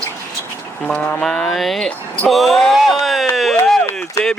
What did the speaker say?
มาไหมโอ้ย JB.